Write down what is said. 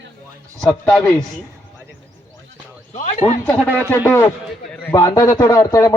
27. उंच सटवला चेंडू, बांधाचा थोडा अडथळा.